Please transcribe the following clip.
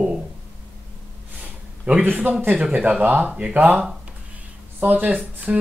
여기도 수동태죠. 게다가 얘가 suggest.